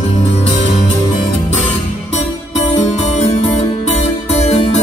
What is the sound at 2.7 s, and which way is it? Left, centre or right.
Music, left.